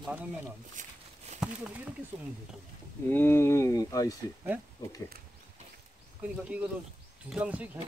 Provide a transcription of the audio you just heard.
많으면은 이걸 이렇게 쏘면 되잖아. I see. 예? 오케이. 그러니까 이거를 두 장씩 해.